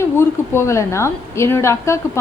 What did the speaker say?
ஊருக்கு போகலைன்னா என்னோட அக்காவுக்கு.